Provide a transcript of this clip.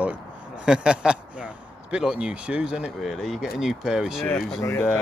Like. No. It's a bit like new shoes, isn't it, really? You get a new pair of shoes and